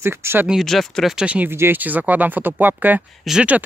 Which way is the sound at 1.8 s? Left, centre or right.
Right.